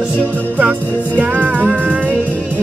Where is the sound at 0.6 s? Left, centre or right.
Right.